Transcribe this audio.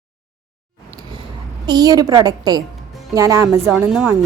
ഈ ഒരു പ്രൊഡക്റ്റേ ഞാൻ ആമസോണിൽ നിന്ന് വാങ്ങി.